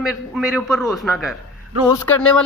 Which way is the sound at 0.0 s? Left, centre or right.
Centre.